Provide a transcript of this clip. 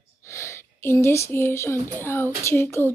In this video on how to go.